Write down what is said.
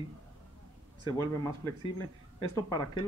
Se vuelve más flexible. ¿Esto para qué?